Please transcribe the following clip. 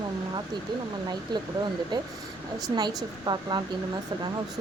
மாற்றிட்டு நம்ம நைட்டில் கூட வந்துட்டு நைட் ஷிஃப்ட் பார்க்கலாம் அப்படின்ற மாதிரி சொல்கிறாங்க.